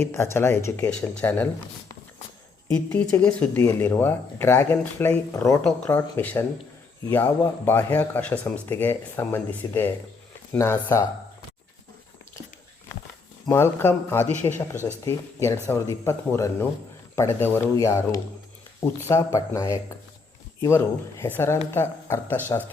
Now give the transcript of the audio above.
Achala education channel. ಇತ್ತೀಚೆಗೆ ಸುದ್ದಿಯಲ್ಲಿರುವ dragon fly ರೋಟೋಕ್ರಾಫ್ಟ್ mission ಯಾವ ಬಾಹ್ಯಾಕಾಶ ಸಂಸ್ಥೆಗೆ ಸಂಬಂಧಿಸಿದೆ? ನಾಸಾ. ಮಾಲ್ಕಮ್ ಆದಿಶೇಷ ಪ್ರಶಸ್ತಿ 2023ನ್ನು ಪಡೆದವರು ಯಾರು? ಉತ್ಸಾಹ್ ಪಟ್ನಾಯಕ್. ಇವರು ಹೆಸರಾಂತ ಅರ್ಥಶಾಸ್ತ್ರ.